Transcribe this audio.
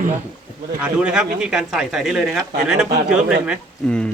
ดูนะครับวิธีการใส่ใส่ได้เลยนะครับ เห็นไหมน้ำผึ้งเยิ้มเลยเห็นไหม อืม